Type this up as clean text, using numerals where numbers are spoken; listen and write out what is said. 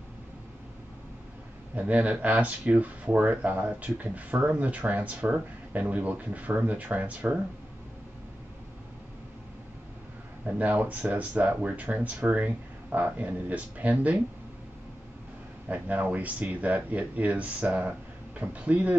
And then it asks you for to confirm the transfer, and we will confirm the transfer. And now it says that we're transferring and it is pending. And now we see that it is completed.